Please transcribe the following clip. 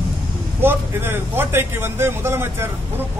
இது கோட்டைக்கு வந்து முதலமைச்சர்.